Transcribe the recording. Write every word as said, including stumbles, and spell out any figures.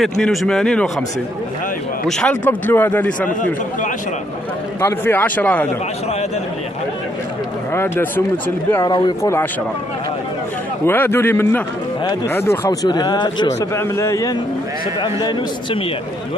اثنين وثمانين وخمسين. وشحال طلبت له هذا اللي سامك؟ طلبت له عشرة. طالب فيه عشرة هذا. عشرة هذا المليح. هذا سمة البيع راهو يقول عشرة. وهادو اللي منا هادو خوتو لي هنا هادو سبعة ملايين، سبعة ملايين وستمية.